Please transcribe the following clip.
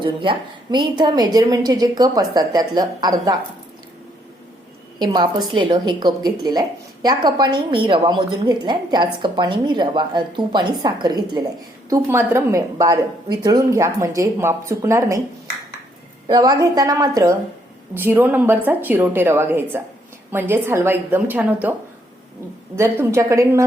मोजून घ्या. मी इथं मेजरमेंटचे जे कप असतात त्यातलं अर्धा हे माप असलेलं हे कप घेतलेलं आहे. या कपाने मी रवा मोजून घेतलाय आणि त्याच कपाने मी रवा, तूप आणि साखर घेतलेला आहे. तूप मात्र वितळून घ्या, म्हणजे माप चुकणार नाही. रवा घेताना मात्र 0 नंबरचा चिरोटे रवा घ्यायचा, म्हणजेच हलवा एकदम छान होतो. जर तुमच्याकडे न